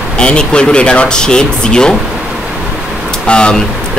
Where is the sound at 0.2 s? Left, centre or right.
Centre.